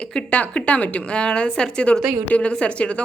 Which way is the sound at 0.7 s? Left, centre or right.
Left.